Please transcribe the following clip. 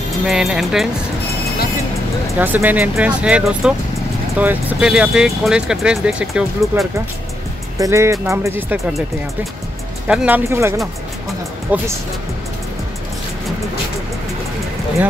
Main entrance, यहाँ से main entrance है दोस्तों। तो सबसे पहले यहाँ पे कॉलेज का ड्रेस देख सकते हो, ब्लू कलर का। पहले नाम रजिस्टर कर लेते हैं यहाँ पे। यार नाम लिखे लगे ना ऑफिस। यहाँ।